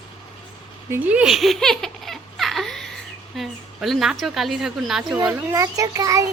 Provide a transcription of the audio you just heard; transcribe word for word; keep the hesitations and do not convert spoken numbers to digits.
দেখলি? হ্যাঁ, বলে নাচো কালী ঠাকুর নাচো, বলো। নাচো কালী।